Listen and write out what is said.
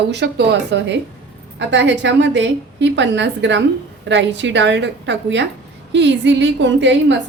शकतो असं हे. आता ह्याच्यामध्ये ही 50 ग्राम राईची डाळ टाकूया. ही इझिली कोणत्याही.